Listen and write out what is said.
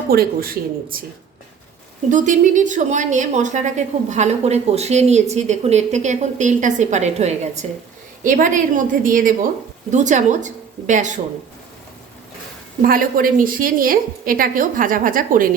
করে কষিয়ে নিচ্ছি। 2-3 মিনিট সময় নিয়ে মশলাটাকে খুব ভালো করে কষিয়ে নিয়েছি। দেখুন, এর থেকে এখন তেলটা সেপারেট হয়ে গেছে। এবারে এর মধ্যে দিয়ে দেব 2 চামচ বেসন। ভালো করে মিশিয়ে নিয়ে এটাকেও ভাজা ভাজা করে।